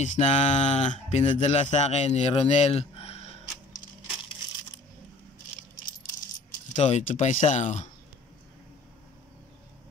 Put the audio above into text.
Na pinadala sa akin ni Ronel. Ito pa isa, oh.